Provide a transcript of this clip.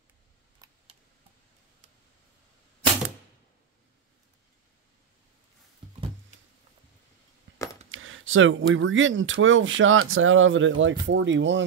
So we were getting 12 shots out of it at like 41.